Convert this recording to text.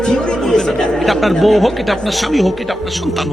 করবে না। এটা আপনার বউ হোক, এটা আপনার স্বামী হোক, এটা আপনার সন্তান হোক।